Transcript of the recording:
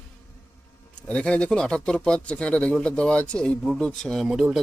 আর এখানে দেখুন 78.5 এখানে একটা রেগুলেটর দেওয়া আছে। এই ব্লুটুথ মডিউলটা।